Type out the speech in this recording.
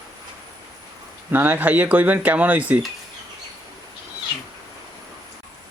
নানা খাইয়ে কইবেন কেমন হয়েছে।